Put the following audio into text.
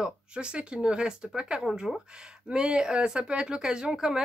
Je sais qu'il ne reste pas 40 jours, mais ça peut être l'occasion quand même.